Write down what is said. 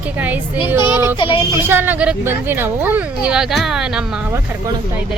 Guys, ಕುಶಾಲನಗರಕ್ಕೆ ಬಂದ್ವಿ ನಾವು. ಇವಾಗ ನಮ್ಮ ಮಾವ ಕರ್ಕೊಂಡು ಹೋಗ್ತಾ ಇದ್ದಾರೆ.